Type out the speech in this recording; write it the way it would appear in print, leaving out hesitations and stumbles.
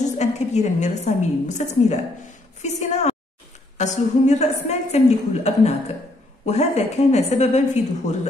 جزءا كبيرا من رساميل المستثمرة في صناعة أصله من رأس مال تملكه الأبناك، وهذا كان سببا في ظهور.